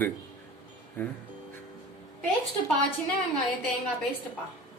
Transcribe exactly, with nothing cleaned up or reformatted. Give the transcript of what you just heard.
பேஸ்ட்டுப்பா, சின்ன வெங்காயம் தேங்காய் பேஸ்ட்டுப்பா.